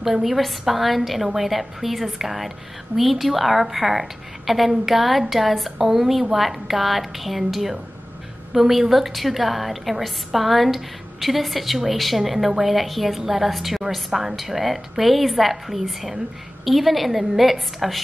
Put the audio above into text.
When we respond in a way that pleases God, we do our part, and then God does only what God can do. When we look to God and respond to the situation in the way that He has led us to respond to it, ways that please Him, even in the midst of